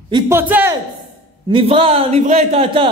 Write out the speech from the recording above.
התפוצץ! נבראת אתה.